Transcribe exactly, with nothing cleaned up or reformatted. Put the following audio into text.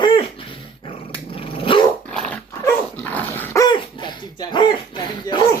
กัดจริงจังนะเยอะ